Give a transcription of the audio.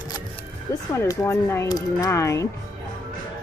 This one is $1.99.